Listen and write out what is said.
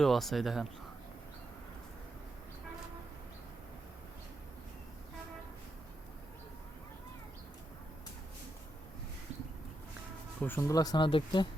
আছে, এই দেখেন। খুব সুন্দর লাগছে না দেখতে?